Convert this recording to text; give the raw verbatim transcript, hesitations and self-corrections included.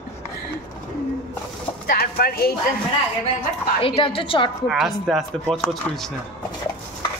তারপর এইটা, এটা হচ্ছে চটপটি। আস্তে আস্তে পচপচ করিস না।